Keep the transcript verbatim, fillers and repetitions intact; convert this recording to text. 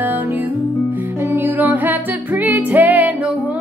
You, and you don't have to pretend no one.